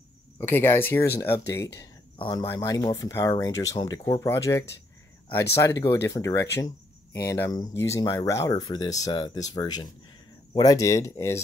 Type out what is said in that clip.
Okay guys, here's an update on my Mighty Morphin Power Rangers home decor project. I decided to go a different direction, and I'm using my router for this version. What I did is